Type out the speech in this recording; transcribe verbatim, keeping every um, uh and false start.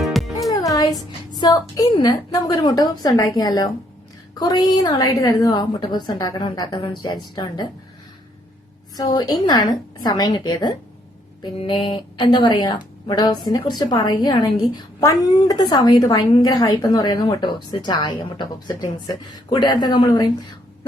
Hello guys, so ഇന്ന് നമുക്കൊരു മുട്ട പപ്സ് ഉണ്ടാക്കിയാലോ? കുറേ നാളായിട്ട് കരുതുക മുട്ട പപ്സ് ഉണ്ടാക്കണം ഉണ്ടാക്കണം എന്ന് വിചാരിച്ചിട്ടുണ്ട്. സോ ഇന്നാണ് സമയം കിട്ടിയത്. പിന്നെ എന്താ പറയാ, മുട്ട പപ്സിനെ കുറിച്ച് പറയുകയാണെങ്കിൽ പണ്ടത്തെ സമയത്ത് ഭയങ്കര ഹൈപ്പ് എന്ന് പറയുന്നത് മുട്ട പപ്സ് ചായ, മുട്ട പപ്സ് ഡ്രിങ്ക്സ്. കൂട്ടുകാരത്തൊക്കെ നമ്മൾ പറയും.